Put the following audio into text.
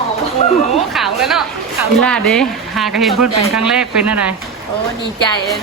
โอ้โหขาวแล้วเนาะขาว อีล่าเด้หากเห็นเพิ่นเป็นครั้งแรกเป็นอะไร โอ้ดีใจเลย